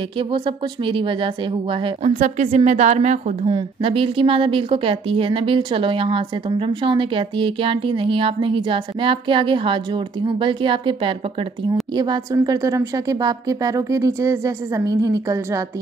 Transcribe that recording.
है कि वो सब कुछ मेरी वजह से हुआ है, उन सब के जिम्मेदार मैं खुद हूँ। नबील की माँ नबील को कहती है, नबील चलो यहाँ से तुम। रमशा उन्हें कहती है कि आंटी नहीं, आप नहीं जा सकते, मैं आपके आगे हाथ जोड़ती हूँ, बल्कि आपके पैर पकड़ती हूँ। ये बात सुनकर तो रमशा के बाप के पैरों के नीचे जैसे जमीन ही निकल जाती।